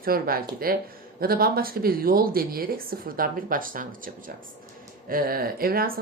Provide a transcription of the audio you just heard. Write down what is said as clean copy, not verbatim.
Belki de ya da bambaşka bir yol deneyerek sıfırdan bir başlangıç yapacaksın. Evren sana